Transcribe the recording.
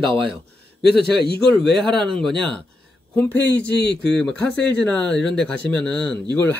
나와요. 그래서 제가 이걸 왜 하라는 거냐? 홈페이지 그 뭐 카세일즈나 이런 데 가시면은 이걸